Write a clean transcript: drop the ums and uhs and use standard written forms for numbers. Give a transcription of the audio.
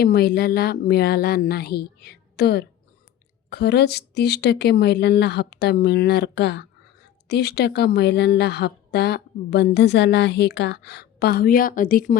महिलाला मिळाला नाही. तर खरंच 30% महिलांना हप्ता मिळणार का? 30% महिलांना हप्ता बंद झाला आहे का? पाहूया अधिक.